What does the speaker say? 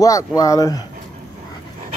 Rottweiler.